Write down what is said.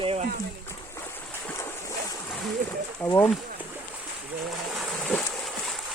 ครับผม